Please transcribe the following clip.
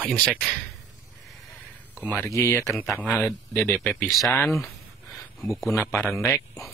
Insek. Kumargi ya kentangna DDP pisan, bukuna parendek.